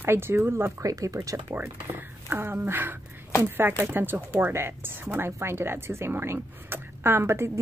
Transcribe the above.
I do love Crate Paper chipboard. In fact, I tend to hoard it when I find it at Tuesday Morning. But